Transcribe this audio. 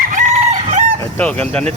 Ito, ganda nito.